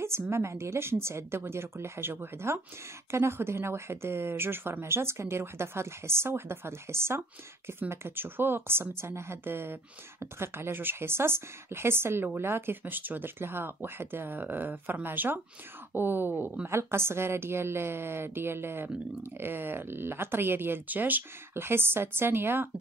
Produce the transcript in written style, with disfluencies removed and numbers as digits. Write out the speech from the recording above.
تما ما عندي علاش نتعذب وندير كل حاجة بوحدها. كناخذ هنا واحد جوج فرماجات، كندير وحده في هاد الحصة وحده في هاد الحصة. كيف ما كتشوفوا قسمت أنا هاد الدقيق على جوج حصص. الحصة الأولى كيف ما شفتوا درت لها واحد فرماجه ومعلقة صغيرة ديال العطريه ديال الدجاج. الحصة الثانية.